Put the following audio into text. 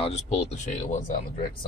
I'll just pull up the shade. It was out in the direct sun.